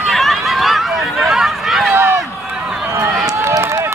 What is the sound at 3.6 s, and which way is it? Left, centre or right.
Run, right.